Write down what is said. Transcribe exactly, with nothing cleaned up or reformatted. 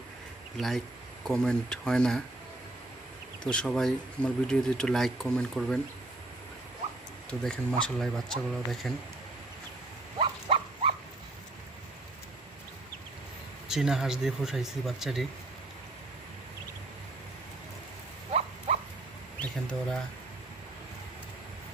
Like comment হয় না। তো সবাই আমার ভিডিওতে একটু লাইক কমেন্ট করবেন। তো দেখেন মাশাআল্লাহ বাচ্চাগুলো দেখেন, চীনা হাঁস দিয়ে ফুসাইছি বাচ্চাটি। দেখেন তো ওরা।